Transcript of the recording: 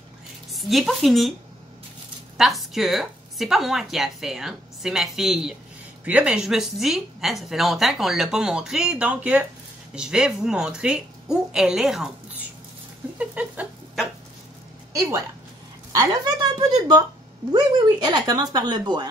Il est pas fini parce que c'est pas moi qui a fait, hein, c'est ma fille. Puis là, ben, je me suis dit, hein, ça fait longtemps qu'on l'a pas montré, donc je vais vous montrer où elle est rendue. Donc, et voilà. Elle a fait un peu de bas. Oui, oui, oui, elle commence par le bas, hein.